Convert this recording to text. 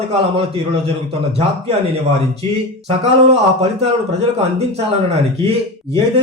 పథకాల అమలు తీరులో జరుగుతున్న జాప్యాన్ని నివారించి సకాలంలో ఆ ఫలితాలను ప్రజలకు అందించాలనడానికి ఏదైనా.